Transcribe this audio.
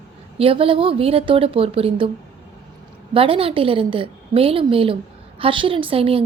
எவ்வளவோ வீரத்தோடு போர் புரிந்தும் வடநாட்டிலிருந்து மேலும் மேலும் ஹர்ஷரின் சைனியங்கள்.